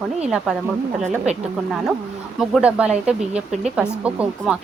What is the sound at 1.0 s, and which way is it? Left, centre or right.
Speech, right.